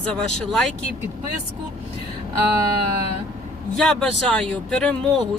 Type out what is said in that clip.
За ваші лайки, підписку. Я бажаю перемогу.